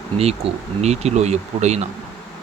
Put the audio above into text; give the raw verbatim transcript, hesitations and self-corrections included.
నీకు నీటిలో ఎప్పుడైనా.